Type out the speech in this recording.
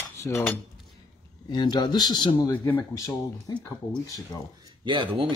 So, and this is similar to the gimmick we sold, I think, a couple weeks ago. Yeah, the one we